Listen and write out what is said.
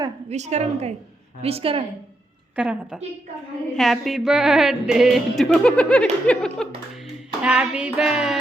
Wish करा ना, काय विश करा, करा आता. Happy birthday to you, happy.